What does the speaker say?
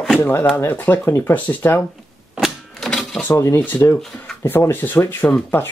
Something like that, and it'll click when you press this down. That's all you need to do. If I wanted to switch from battery